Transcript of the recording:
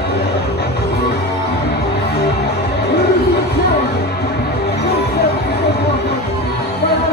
Introducing the challenger from San Francisco, California, fighting out